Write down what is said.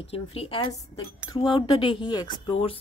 Him free as throughout the day he explores.